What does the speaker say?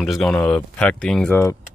I'm just gonna pack things up.